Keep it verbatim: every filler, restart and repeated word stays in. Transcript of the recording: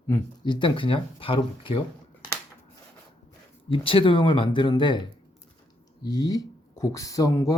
음, 일단 그냥 바로 볼게요. 입체 도형을 만드는데 이 곡선과